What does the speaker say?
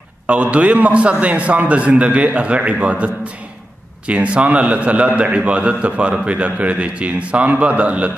او دویم مقصد د انسان د زندګۍ هغه عبادت دی، چې انسان الله تعالی د عبادت لپاره پیدا کړی دی، چې انسان به د الله.